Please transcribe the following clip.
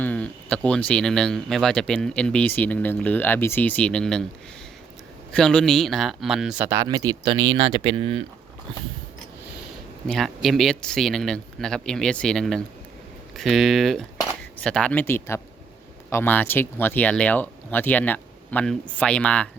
ตระกูล 411 ไม่ว่าจะเป็น NB 411 หรือ RBC 411 เครื่องรุ่นนี้นะฮะมันสตาร์ทไม่ติดตัวนี้น่าจะเป็น นี่ฮะ MS 411 นะครับ MS 411 คือ สตาร์ทไม่ติดครับ เอามาเช็คหัวเทียนแล้ว หัวเทียนเนี่ยมันไฟมา